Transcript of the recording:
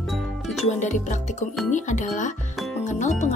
Tujuan dari praktikum ini adalah mengenal